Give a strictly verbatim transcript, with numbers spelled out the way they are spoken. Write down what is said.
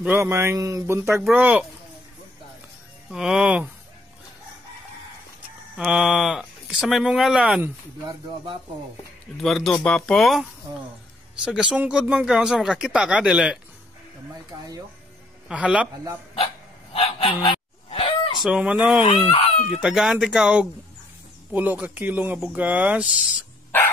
Bro, maayong buntag, bro. Oh. Ah, uh, kinsa may imong ngalan? Eduardo Abapo. Eduardo Abapo. Oh. Sa gasungkod man ka, unsa makakita ka dili? Kamay kaayo. Ah, halap? Halap. Mm. So manong, gitagaan ti ka og pulo ka kilo nga bugas.